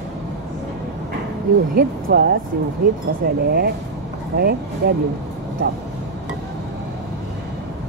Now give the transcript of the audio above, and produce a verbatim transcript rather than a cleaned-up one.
You hit first, you hit first like that. Okay, then you top.